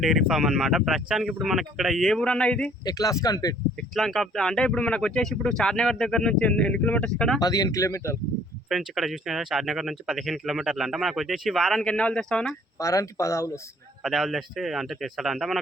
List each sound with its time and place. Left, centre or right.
0.0 s speech: centre
2.2 s speech: centre
2.8 s speech: left
3.8 s speech: centre
7.4 s speech: left
8.7 s speech: centre
12.8 s speech: left
14.0 s speech: centre